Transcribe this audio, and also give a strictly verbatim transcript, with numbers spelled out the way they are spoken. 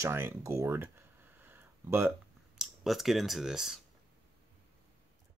Giant gourd. But let's get into this.